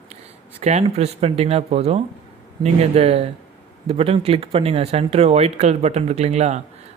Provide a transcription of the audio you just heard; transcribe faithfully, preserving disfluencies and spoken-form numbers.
Scan press பண்ணிட்டீங்கன்னா போதும். நீங்கள் இந்த இந்த பட்டன் கிளிக் பண்ணிங்க, centre white colour button இருக்கு இல்லைங்களா?